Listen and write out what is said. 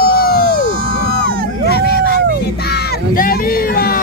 ¡Que viva el militar! ¡Que viva!